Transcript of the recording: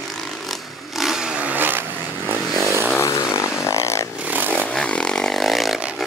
(no speech)